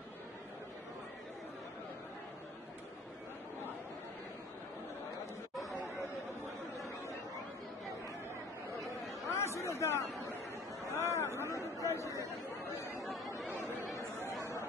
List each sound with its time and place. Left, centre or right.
9.3 s chatter: left
11.0 s a sound: left
12.6 s chatter: left
12.9 s chatter: centre